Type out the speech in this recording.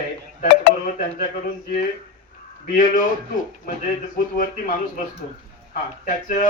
त्याचबरोबर त्यांच्याकडून जे BLO 2 म्हणजे जे बूथवरती माणूस बसतो, हा त्याचं.